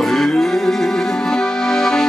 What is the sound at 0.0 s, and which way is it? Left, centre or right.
Music, centre.